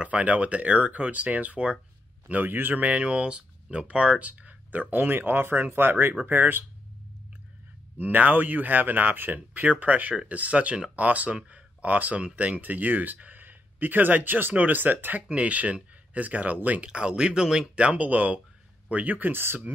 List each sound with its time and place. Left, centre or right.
0.0 s speech: right
8.0 s speech: right
15.2 s speech: right
16.9 s speech: centre
17.8 s speech: right